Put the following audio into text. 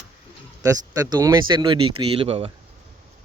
แต่ตุงไม่เส้นด้วยดีกรีหรือเปล่าวะ?